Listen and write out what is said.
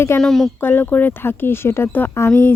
কেন মুখ কালো করে থাকি সেটা তো আমি।